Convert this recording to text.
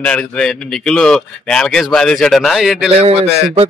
అడుగుతున్నా, ఏంటి నిఖిల్ నేలకేసి బాధేశాడనా ఏంటి లేకపోతే? సింపతి.